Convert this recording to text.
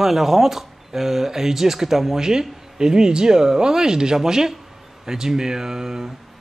Quand elle rentre, elle lui dit, est-ce que tu as mangé? Et lui, il dit, ouais, j'ai déjà mangé. Elle dit, mais.